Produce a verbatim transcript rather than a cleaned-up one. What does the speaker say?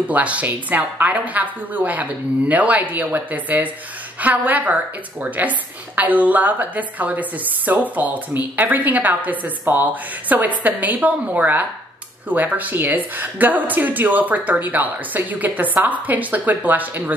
Blush shades. Now, I don't have Hulu. I have no idea what this is. However, it's gorgeous. I love this color. This is so fall to me. Everything about this is fall. So it's the Mabel Mora, whoever she is, Go To Duo for thirty dollars. So you get the Soft Pinch Liquid Blush in